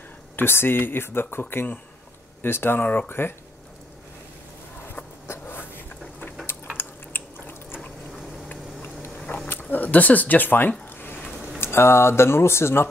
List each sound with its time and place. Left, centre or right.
0.4 s speech: left
6.8 s drip: left
9.5 s speech: left
10.9 s a sound: left
11.6 s speech: left